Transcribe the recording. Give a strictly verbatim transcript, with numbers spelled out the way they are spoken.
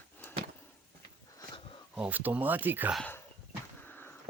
Автоматика.